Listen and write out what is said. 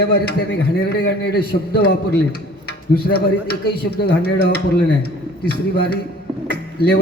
बारीत त्याने घाणेरडे घाणेरडे शब्द वापरले, दुसऱ्या बारीत एकही शब्द घाणेरडा वापरले नाही, तिसरी बारी. लेवल.